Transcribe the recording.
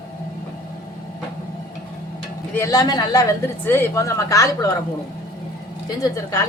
இது எல்லாமே நல்லா வெந்துருச்சு. இப்போ வந்து நம்ம காலிஃப்ளவரை போடுவோம். செஞ்சு வச்சிருக்க.